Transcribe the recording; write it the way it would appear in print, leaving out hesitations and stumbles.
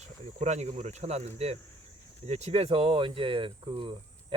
고라니 그물을 쳐놨는데, 이제 집에서 이제 그